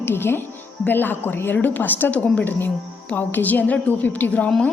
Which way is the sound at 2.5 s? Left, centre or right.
Left.